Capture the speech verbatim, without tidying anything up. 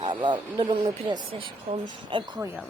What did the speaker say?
Alalım. Durun bir PlayStation konuş e, koyalım.